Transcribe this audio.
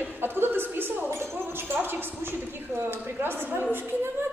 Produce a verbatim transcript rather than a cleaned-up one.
Откуда ты списывала вот такой вот шкафчик с кучей таких э, прекрасных... Бабушкиного.